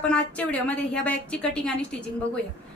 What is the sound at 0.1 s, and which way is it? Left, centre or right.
A woman's voice, centre.